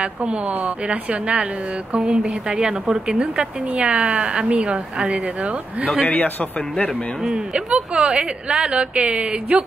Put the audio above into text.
Cómo relacionar con un vegetariano porque nunca tenía amigos alrededor. No querías ofenderme, ¿no? Un poco es raro que yo.